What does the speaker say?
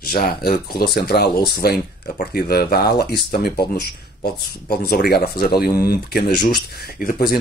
já corredor central ou se vem a partir da ala. Isso também pode nos obrigar a fazer ali um pequeno ajuste e depois em